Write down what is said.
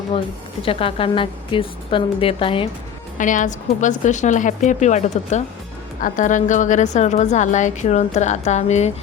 मग तिच्या काकांना किस पण देत आहे. आणि आज खूपच कृष्णाला हॅपी हॅपी वाटत होतं. आता रंग वगैरे सर्व झाला आहे खेळून, तर आता आम्ही.